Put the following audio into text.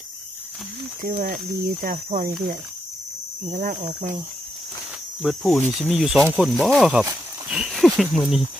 ถือว่าดีอยู่จ้ะ พ้อเรื่อยๆ มันกำลังออกใหม่ เบิดภูนี่สิมีอยู่สองคนบ่ครับ มื้อนี้